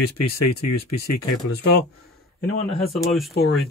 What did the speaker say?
USB-C to USB-C cable as well. Anyone that has a low storage